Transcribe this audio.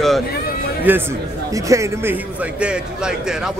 Listen, he came to me. He was like, Dad, you like that? I